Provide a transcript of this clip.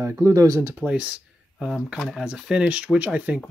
Glue those into place kind of as a finish, which I think